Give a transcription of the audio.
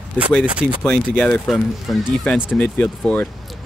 This way this team's playing together from defense to midfield to forward.